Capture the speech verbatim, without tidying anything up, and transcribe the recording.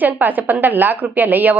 પાસે પંદર લાખ રૂપિયા લઈ આવવા.